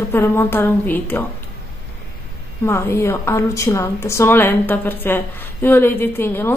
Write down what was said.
Per montare un video. Ma io, allucinante, sono lenta perché io l'editing non.